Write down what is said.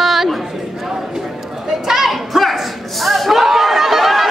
On. Press!